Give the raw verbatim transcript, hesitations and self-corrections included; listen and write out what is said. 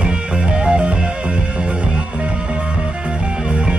(no speech)